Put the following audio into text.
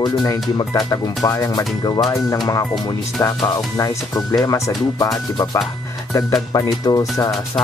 Na hindi magtatagumpay ang maling gawain ng mga komunista kaugnay sa problema sa lupa at iba pa. Dagdag pa nito sa